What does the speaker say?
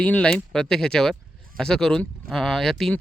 तीन लाईन प्रत्येक ह्याच्यावर असं करून ह्या तीन.